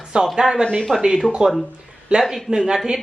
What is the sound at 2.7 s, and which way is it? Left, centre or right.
Dishes, centre.